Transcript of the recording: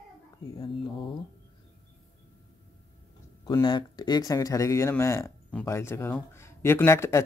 CNO connect, एक second ठहरेगी, ये ना मैं मोबाइल से कर रहा हूँ। ये कनेक्ट।